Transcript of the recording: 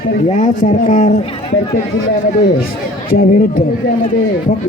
या सरकार प्रत्येक जिल्ह्यामध्ये च्या विरुद्ध तालुक्यामध्ये. फक्त.